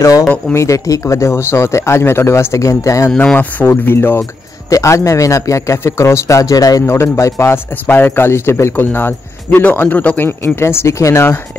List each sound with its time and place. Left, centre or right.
0.6 s a man's voice: left
3.3 s speech: left
4.2 s a man's voice: left
6.9 s speech: left